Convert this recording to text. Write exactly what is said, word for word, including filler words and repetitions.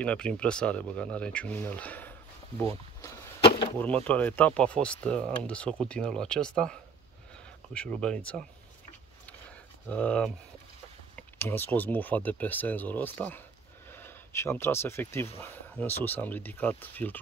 Bine prin presare, bă, că n-are niciun inel. Bun. Următoarea etapă a fost, am desfăcut inelul acesta cu șurubelnița. Uh, am scos mufa de pe senzorul ăsta și am tras efectiv în sus, am ridicat filtrul.